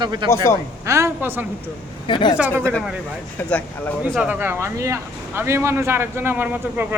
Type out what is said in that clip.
কসম। হ্যাঁ, কসম তো। আমি মিছা কথা কইতে পারি ভাই। যাক, আল্লাহ ভরসা। মিছা কথা কইলাম। আমি মানুষ, আরেকজন আমার মতো।